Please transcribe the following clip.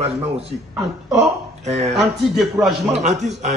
Aussi. Oh, anti-découragement.